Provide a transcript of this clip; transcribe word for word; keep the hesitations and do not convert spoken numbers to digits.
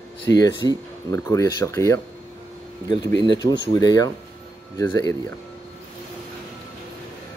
سياسي من كوريا الشرقية قال لك بان تونس ولاية جزائرية.